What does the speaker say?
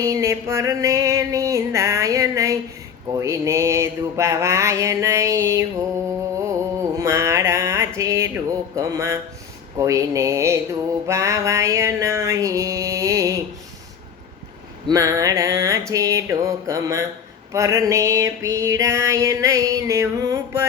ને પરને નિંદાય નહીં, કોઈને દુભાવાય નહીં હો. માળા છે ડોકમાં, કોઈને દુભાવાય નહીં. માળા છે ડોકમાં, પરને પીડાય નહીં ને હું.